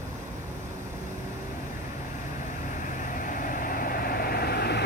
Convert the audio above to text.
(no speech)